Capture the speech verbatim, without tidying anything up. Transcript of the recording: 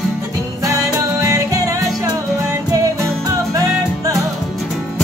The things I know and I cannot show, one day will overflow.